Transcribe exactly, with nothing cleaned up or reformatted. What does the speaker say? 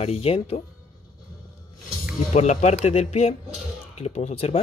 Amarillento. Y por la parte del pie, aquí lo podemos observar.